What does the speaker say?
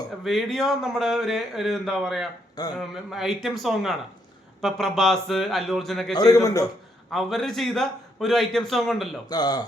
Video നമ്മുടെ ഒരു എന്താ പറയാ, ഐറ്റം സോങ് ആണ്. ഇപ്പൊ പ്രഭാസ്, അല്ലു അർജുനൊക്കെ അവര് ചെയ്ത ഒരു ഐറ്റം സോങ് ഉണ്ടല്ലോ.